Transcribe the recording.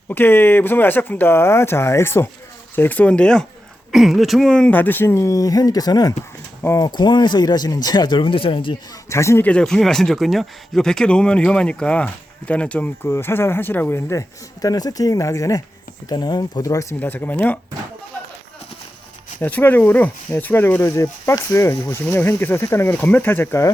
오케이, 무슨 뭐 아시아품다. 자, 엑소. 자, 엑소인데요. 주문 받으신 이 회원님께서는 공항에서 일하시는지 넓은 데서 하는지 자신 있게 제가 분명히 말씀드렸거든요. 이거 100개 놓으면 위험하니까 일단은 좀 살살 하시라고 했는데, 일단은 세팅 나가기 전에 일단은 보도록 하겠습니다. 잠깐만요. 네, 추가적으로 이제 박스 여기 보시면요. 회원님께서 색깔은 건 건메탈 색깔.